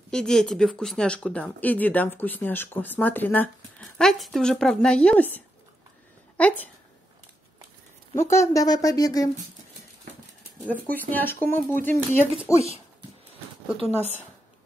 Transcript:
Иди, я тебе вкусняшку дам. Иди, дам вкусняшку. Смотри, на. Ать, ты уже, правда, наелась? Ать. Ну-ка, давай побегаем. За вкусняшку мы будем бегать. Ой, тут у нас.